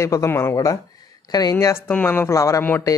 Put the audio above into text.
అయిపోతాం మనం కూడా. కానీ ఏం చేస్తాం, మనం ఫ్లవర్ అమౌంట్.